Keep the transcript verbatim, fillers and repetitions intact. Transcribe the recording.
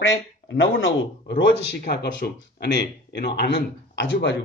આપણે નવું નવું રોજ શીખા કરશું અને એનો આનંદ આજુબાજુ.